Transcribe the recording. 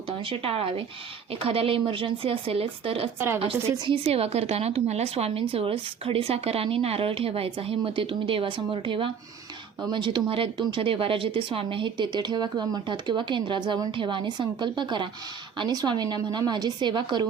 बहुतांशी टाळावे. एखाद्याला इमर्जन्सी असेलच तर करावे. तसेच ही सेवा करताना तुम्हाला स्वामींजवळच खडीसाखर आणि नारळ ठेवायचा आहे. मग ते तुम्ही देवासमोर ठेवा, म्हणजे तुम्हाला तुमच्या देवाला जिथे स्वामी आहेत तेथे ठेवा किंवा मठात किंवा केंद्रात जाऊन ठेवा आणि संकल्प करा आणि स्वामींना म्हणा, माझी सेवा करू.